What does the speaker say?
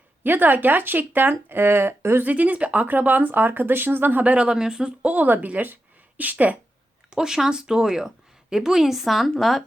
Ya da gerçekten özlediğiniz bir akrabanız, arkadaşınızdan haber alamıyorsunuz. O olabilir. İşte o şans doğuyor. Ve bu insanla